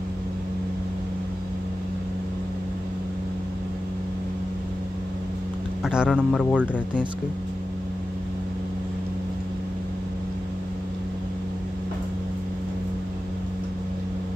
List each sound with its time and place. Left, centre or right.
5.9 s speech: centre